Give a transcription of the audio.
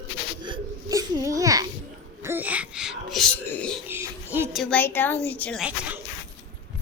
ഞാൻ യൂട്യൂബായിട്ടാണ് വന്നിട്ടുള്ളത്.